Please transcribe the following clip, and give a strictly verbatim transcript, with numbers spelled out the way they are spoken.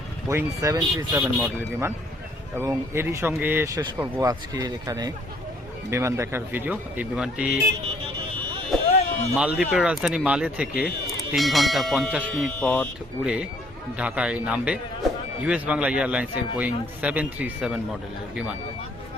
Boeing seven three seven মডেলের বিমান। এবং এরই সঙ্গে শেষ করব আজকের এখানে বিমান দেখার ভিডিও। এই বিমানটি মালদ্বীপের রাজধানী মালে থেকে তিন ঘন্টা পঞ্চাশ মিনিট পথ উড়ে ঢাকায় নামবে, ইউএস বাংলা এয়ারলাইন্সের Boeing seven three seven মডেলের বিমান।